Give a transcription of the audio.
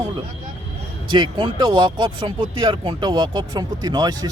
হলো যে কোনটা ওয়াকফ সম্পত্তি আর কোনটা ওয়াকফ সম্পত্তি নয়, সে।